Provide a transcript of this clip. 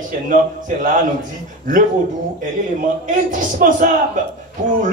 Haïtienne, c'est là nous dit le vaudou est l'élément indispensable pour.